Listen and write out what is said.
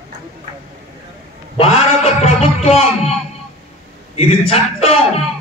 భారత ప్రభుత్వం ఇది చట్టం.